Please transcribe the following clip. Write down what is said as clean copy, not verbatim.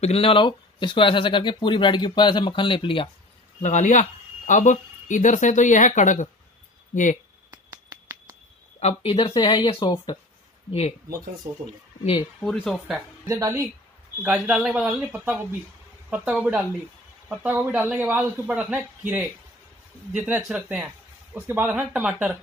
पिघलने वाला हो, इसको ऐसा ऐसा करके पूरी ब्रेड के ऊपर ऐसे मक्खन लेप लिया, लगा लिया। अब इधर से तो ये है कड़क, ये अब इधर से है ये सॉफ्ट, ये मक्खन सॉफ्ट हो गया, ये पूरी सॉफ्ट है। इधर डाली गाजर, डालने के बाद डाल ली पत्ता गोभी, पत्ता गोभी डाल ली। पत्ता गोभी डालने के बाद उसके ऊपर रखना है खीरे, जितने अच्छे लगते हैं। उसके बाद रखना है टमाटर।